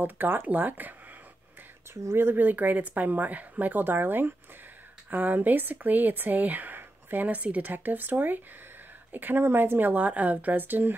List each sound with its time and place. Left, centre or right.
0.0 s speech: right
2.0 s speech: right
2.3 s speech: right